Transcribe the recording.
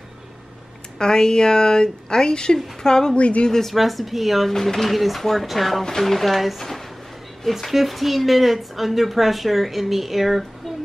I should probably do this recipe on the Veganist Fork channel for you guys. It's 15 minutes under pressure in the air.